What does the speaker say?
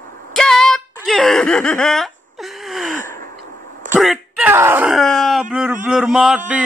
Kep. Brit. Blur-blur mati.